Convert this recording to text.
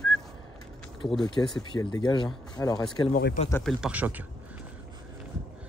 Tour de caisse et puis elle dégage, hein. Alors, est-ce qu'elle m'aurait pas tapé le pare-choc?